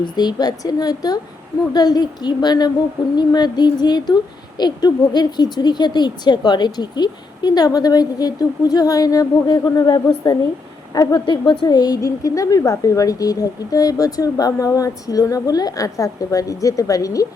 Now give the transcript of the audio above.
বুঝতেই পারছেন হয়তো মুগ ডাল দিয়ে কী বানাবো। পূর্ণিমার দিন যেহেতু একটু ভোগের খিচুড়ি খেতে ইচ্ছা করে ঠিকই, কিন্তু আমাদের বাড়িতে যেহেতু পুজো হয় না, ভোগের কোনো ব্যবস্থা নেই। আর প্রত্যেক বছর এই দিন কিন্তু আমি বাপের বাড়িতেই থাকি। তো এবছর বাবা মা ছিল না বলে আর যেতে পারিনি।